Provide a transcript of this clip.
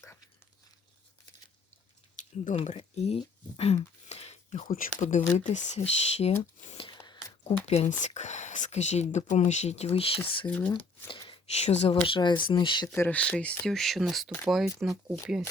Добре, і я хочу подивитися ще Куп'янськ. Скажіть, допоможіть, вищі сили, що заважає знищити рашистів, що наступають на Куп'янськ.